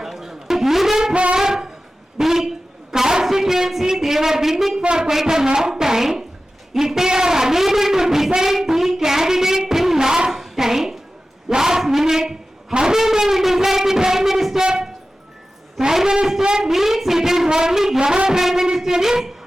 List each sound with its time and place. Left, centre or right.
0.0 s music: centre
1.1 s music: right
1.4 s wind instrument: centre
2.1 s a sound: centre
2.9 s speech: centre
6.7 s a sound: centre